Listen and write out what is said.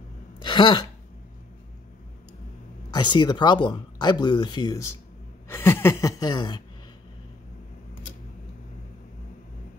Ha! I see the problem. I blew the fuse.